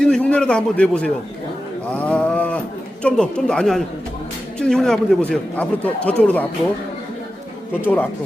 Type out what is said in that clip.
찌는 흉내라도 한번 내보세요. 아, 좀 더, 좀 더, 아니요, 아니요. 찌는 흉내 한번 내보세요. 앞으로 더, 저쪽으로 더 앞으로. 저쪽으로 앞으로.